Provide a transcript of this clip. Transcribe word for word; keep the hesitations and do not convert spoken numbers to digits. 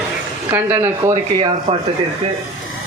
கண்டன கோரிக்கை ஆர்ப்பாட்டத்திற்கு.